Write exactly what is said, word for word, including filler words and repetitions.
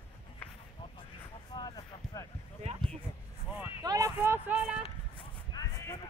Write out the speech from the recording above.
Sola, Fo, sola!